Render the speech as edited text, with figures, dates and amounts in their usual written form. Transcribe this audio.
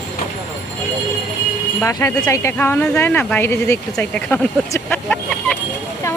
বাসায় তো চাইটা খাওয়ানো যায় না, বাইরে যদি একটু চাইটা খাওয়ানো যায়।